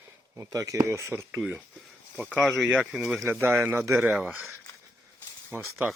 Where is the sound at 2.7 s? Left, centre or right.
Centre.